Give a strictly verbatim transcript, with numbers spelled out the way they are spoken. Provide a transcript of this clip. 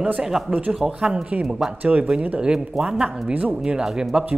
Nó sẽ gặp đôi chút khó khăn khi mà bạn chơi với những tựa game quá nặng, ví dụ như là game pê u bê giê.